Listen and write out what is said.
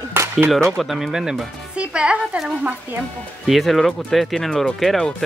Y loroco también venden, ¿va? Sí, pero eso tenemos más tiempo. ¿Y ese loroco ustedes tienen loroquera o ustedes?